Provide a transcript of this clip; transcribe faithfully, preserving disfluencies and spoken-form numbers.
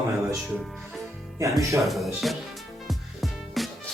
Başlıyorum. Yani şu arkadaşlar.